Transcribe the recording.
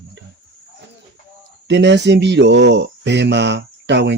သင်တန်းဆင်းပြီးတော့ဘယ်မှာတာဝန်